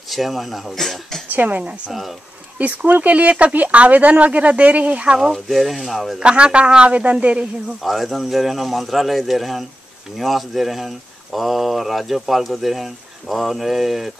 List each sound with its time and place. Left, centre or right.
0.1 s speech: centre
1.3 s a woman's voice: right
1.9 s speech: centre
2.6 s speech: right
5.3 s speech: centre
6.1 s speech: centre
7.8 s speech: centre